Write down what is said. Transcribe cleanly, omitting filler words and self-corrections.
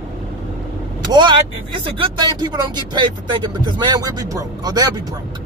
Boy, it's a good thing people don't get paid for thinking because, man, we'll be broke or they'll be broke.